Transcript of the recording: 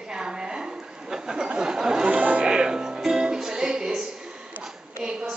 Gaan we, hè? Wat leuk is, ik was